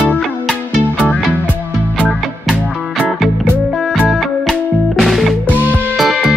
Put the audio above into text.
(no speech)